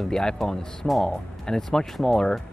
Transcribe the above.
Of the iPhone is small, and it's much smaller.